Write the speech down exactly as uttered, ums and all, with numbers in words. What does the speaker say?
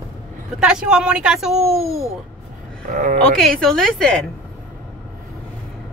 Watashi wa Monica Su. Uh, Okay, so listen.